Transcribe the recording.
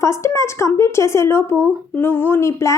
First match complete చేసేలోపు నువ్వు నీ plan.